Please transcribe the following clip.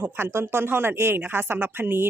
16,000 ต้นๆเท่านั้นเองนะคะสำหรับคันนี้